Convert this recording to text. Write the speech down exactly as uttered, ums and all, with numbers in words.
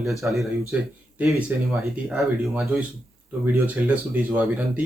ચાલી રહ્યું છે તે વિશેની માહિતી આ વિડીયોમાં જોઈશું, તો વિડીયો છેલ્લે સુધી જોવા વિનંતી.